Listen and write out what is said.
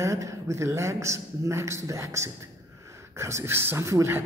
With the legs next to the exit, because if something will happen.